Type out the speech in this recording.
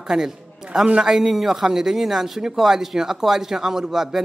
Kanel. Am na ay nit ñoo xam ne dañuy naan suñu coalition ak coalition Amadou Ba benn.